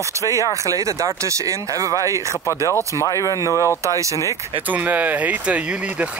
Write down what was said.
Of 2 jaar geleden, daartussenin, hebben wij gepadeld. Myron, Noël, Thijs en ik. En toen heten jullie de